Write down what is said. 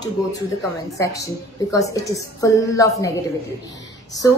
To go through the comment section because it is full of negativity. So.